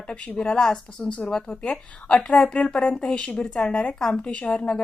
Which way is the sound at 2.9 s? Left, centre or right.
Centre.